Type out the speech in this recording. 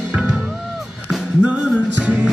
너는.